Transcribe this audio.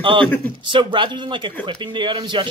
So rather than like equipping the items, you actually